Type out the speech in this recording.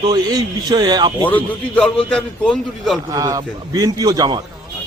তো এই বিষয়ে আপনি বড় দুটি দল বলতে আপনি কোন দুটি দলকে বোঝাচ্ছেন? বিএনপি ও জামাত।